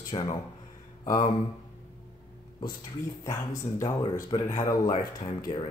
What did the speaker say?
Channel was $3,000, but it had a lifetime guarantee.